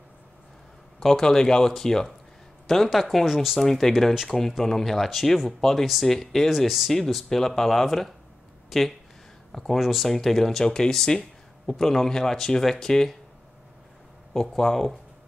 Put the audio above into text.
Qual que é o legal aqui, ó? Tanto a conjunção integrante como o pronome relativo podem ser exercidos pela palavra que. A conjunção integrante é o que e se, o pronome relativo é que, o qual.